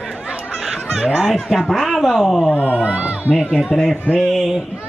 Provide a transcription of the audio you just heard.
¡Se ha escapado! ¡Mequetrefe!